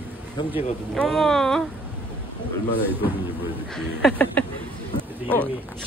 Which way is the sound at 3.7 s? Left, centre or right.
Centre.